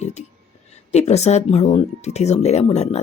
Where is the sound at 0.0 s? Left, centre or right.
Left.